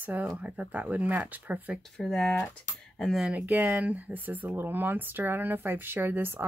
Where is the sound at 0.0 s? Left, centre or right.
Right.